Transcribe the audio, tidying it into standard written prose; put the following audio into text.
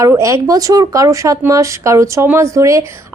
কারো 1 বছর, কারো 7 মাস, কারো 6 মাস ধরে।